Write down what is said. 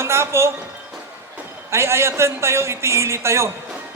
Apo, ay-ayaten tayo iti ili tayo.